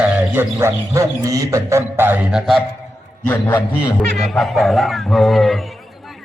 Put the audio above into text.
แต่เย็นวันพรุ่งนี้เป็นต้นไปนะครับ เย็นวันที่6นะครับแต่ละอำเภอ